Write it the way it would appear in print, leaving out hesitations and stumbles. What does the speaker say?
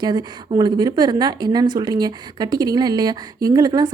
உங்களுக்கு விருப்பம் இருந்தால் என்னன்னு சொல்கிறீங்க, கட்டிக்கிறீங்களா இல்லையா? எங்களுக்கெல்லாம்.